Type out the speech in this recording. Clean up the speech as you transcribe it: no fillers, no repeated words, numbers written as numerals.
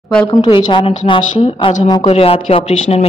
Welcome to HR International. आज हम आपको रियाद के ऑपरेशन।